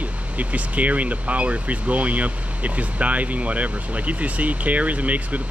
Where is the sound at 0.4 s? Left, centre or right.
Right.